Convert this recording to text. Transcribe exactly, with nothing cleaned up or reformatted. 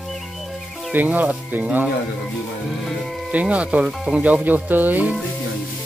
Tinggal atuh tinggal. Tinggal atau tong jauh-jauh teuing.